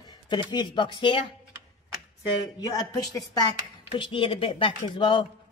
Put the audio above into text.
For the fuse box here. So you push this back, push the other bit back as well.